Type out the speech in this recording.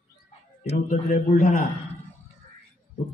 तिने उत्तर दिलंय बुलढाणा.